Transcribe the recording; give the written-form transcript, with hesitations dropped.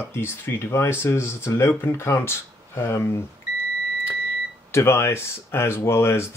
These three devices. It's a low pin count device as well as the